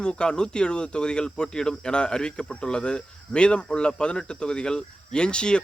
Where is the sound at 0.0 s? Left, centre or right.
Centre.